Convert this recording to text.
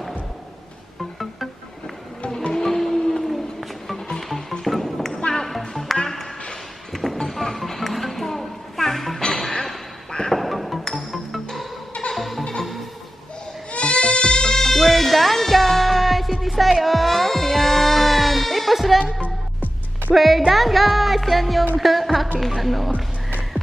We're done, guys! Si Tisay, oh. Ayan. Eh, pasran. We're done, guys! Yan yung aking ano.